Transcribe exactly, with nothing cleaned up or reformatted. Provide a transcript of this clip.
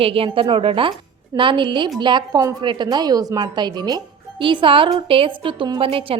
ಹೇಗೆ ಅಂತ ನೋಡೋಣ. ನಾನಿಲ್ಲಿ ಬ್ಲ್ಯಾಕ್ ಪಾಂಫ್ರೆಟನ್ನು ಯೂಸ್ ಮಾಡ್ತಾ ಇದ್ದೀನಿ. ಈ ಸಾರು ಟೇಸ್ಟ್ ತುಂಬಾ ಚೆನ್ನಾಗಿ.